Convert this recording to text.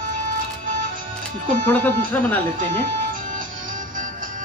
इसको हम थोड़ा सा दूसरा बना लेते हैं।